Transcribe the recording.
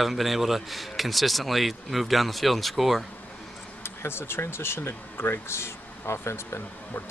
Haven't been able to consistently move down the field and score. Has the transition to Greg's offense been more